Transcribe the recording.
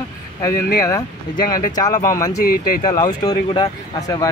అది ఉంది కదా, నిజంగా అంటే చాలా బాగా మంచి హిట్ అయితే. లవ్ స్టోరీ కూడా అసలు.